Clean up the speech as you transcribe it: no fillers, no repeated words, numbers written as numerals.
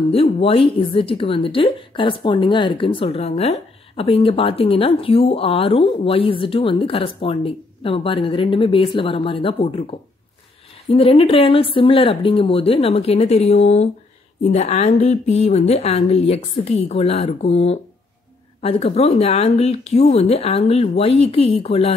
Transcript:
வந்து ஒய் இசட்டுக்கு வந்துட்டு கரஸ்பாண்டிங்காக இருக்குன்னு சொல்கிறாங்க. அப்போ இங்கே பார்த்தீங்கன்னா கியூஆரும் ஒய் இசட்டும் வந்து கரஸ்பாண்டிங். நம்ம பாருங்க, ரெண்டுமே பேஸில் வர மாதிரி தான் போட்டிருக்கோம். இந்த ரெண்டு ட்ரையாங்கிள் சிமிலர் அப்படிங்கும்போது நமக்கு என்ன தெரியும்? இந்த ஆங்கிள் பி வந்து ஆங்கிள் எக்ஸுக்கு ஈக்குவலாக இருக்கும். அதுக்கப்புறம் இந்த ஆங்கிள் கியூ வந்து ஆங்கிள் ஒய்க்கு ஈக்குவலாக.